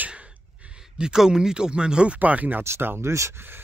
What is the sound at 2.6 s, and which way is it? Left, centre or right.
Speech, right.